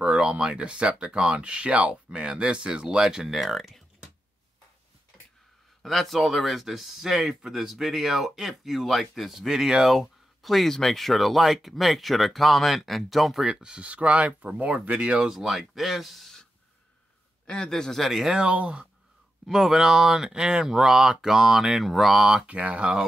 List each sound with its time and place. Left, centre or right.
0.0 s speech: centre
5.8 s speech: centre
9.9 s speech: centre
13.6 s speech: centre
15.2 s speech: centre
17.5 s a man's voice: centre
18.2 s speech: centre
18.5 s speech: right
19.4 s speech: centre
22.5 s speech: right